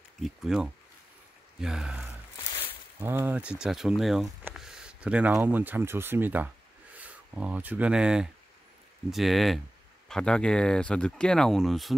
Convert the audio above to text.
있고요. 이야, 아, 진짜 좋네요. 들에 나오면 참 좋습니다. 주변에 이제 바닥에서 늦게 나오는